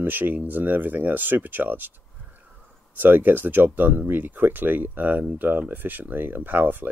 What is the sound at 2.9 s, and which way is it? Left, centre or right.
Speech, right.